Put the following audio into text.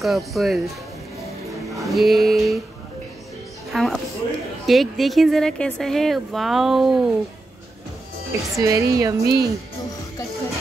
Couple. ये हम cake देखें ज़रा कैसा है। Wow, it's very yummy.